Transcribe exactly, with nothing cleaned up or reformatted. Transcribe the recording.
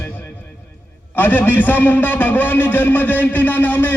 આજે બિરસા મુંડા ભગવાનની જન્મ જયંતિના નામે.